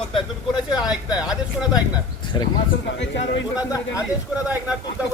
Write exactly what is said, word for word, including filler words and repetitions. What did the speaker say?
बोलताय? तुम्ही कोणाचे ऐकताय? आदेश कोणाचा ऐकणार? कोणाचा आदेश कोणाचा ऐकणार तुमचा?